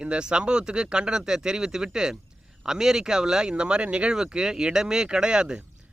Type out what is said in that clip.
இந்த சம்பவத்துக்கு கண்டனத்தை தெரிவித்துவிட்டு அமெரிக்காவில் இந்த மாதிரி நிகழ்வுக்கு இடமே கிடையாது.